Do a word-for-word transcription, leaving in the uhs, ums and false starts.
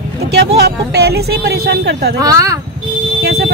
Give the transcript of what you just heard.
तो क्या वो आपको पहले से ही परेशान करता था? हाँ। कैसे?